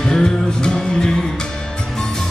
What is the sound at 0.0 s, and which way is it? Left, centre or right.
Music, centre.